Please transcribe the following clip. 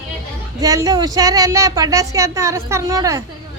ಜಲ್ದಿ ಹುಷಾರಲ್ಲ, ಪಡ್ಡಸ್ಗೆ ಅಂತ ಅರಸ್ತಾರ ನೋಡು.